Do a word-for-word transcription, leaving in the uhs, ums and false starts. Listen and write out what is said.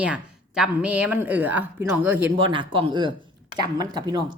เนี่ยจำแม่มันเออเอาพี่น้องเออเห็นบ่หน้ากล้องเออจำมันค่ะพี่น้อง